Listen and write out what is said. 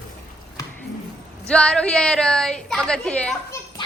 જો આરોહી અહીંયા રહી પગથિયે.